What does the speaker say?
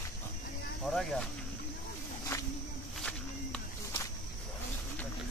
और आ गया।